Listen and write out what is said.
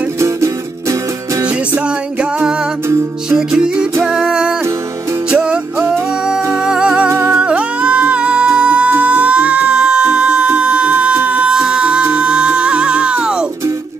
ရင်ဆိုင်ကရှိခီတွဲချို။